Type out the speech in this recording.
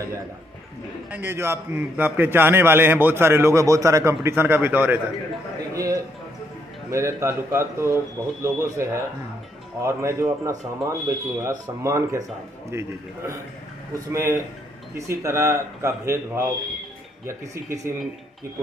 जाएगा। जो आपके चाहने वाले हैं, बहुत सारे लोग हैं, बहुत सारा कंपटीशन का भी दौर है सर। देखिए, मेरे ताल्लुकात तो बहुत लोगों से है और मैं जो अपना सामान बेचूंगा सम्मान के साथ, जी जी जी, उसमें किसी तरह का भेदभाव या किसी किस्म की।